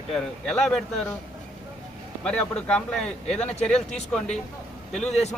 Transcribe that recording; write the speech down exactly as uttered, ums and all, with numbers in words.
పెట్టారు. ఎలా పెడతారు మరి? అప్పుడు కంప్లైంట్ ఏదైనా చర్యలు తీసుకోండి. తెలుగుదేశం.